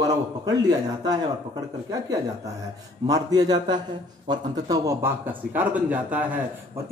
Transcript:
द्वारा वो पकड़ लिया जाता है और पकड़कर क्या किया जाता है, मार दिया जाता है और अंततः वह बाघ का शिकार बन जाता है। और।